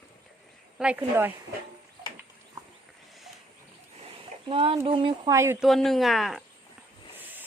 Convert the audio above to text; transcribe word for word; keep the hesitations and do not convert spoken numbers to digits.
ไล่ขึ้นดอย นะดูมีควายอยู่ตัวหนึ่งอ่ะ